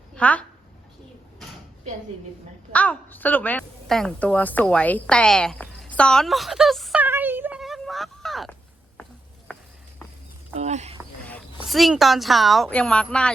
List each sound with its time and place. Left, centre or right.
0.1 s speech: centre
2.7 s a woman's voice: centre
9.5 s walk: centre
10.5 s speech: right
11.2 s speech: centre